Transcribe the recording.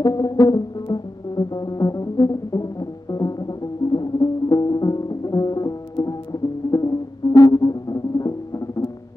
(no speech)